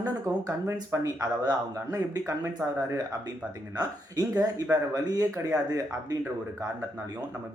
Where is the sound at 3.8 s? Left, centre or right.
Right.